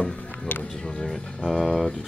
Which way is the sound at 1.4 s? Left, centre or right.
Centre.